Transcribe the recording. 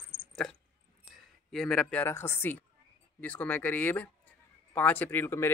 चल, ये है मेरा प्यारा खस्सी, जिसको मैं करीब 5 अप्रैल को मेरे।